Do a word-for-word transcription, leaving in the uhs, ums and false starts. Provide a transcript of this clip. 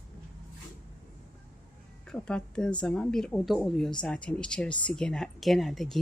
Kapattığın zaman bir oda oluyor zaten içerisi genel, genelde.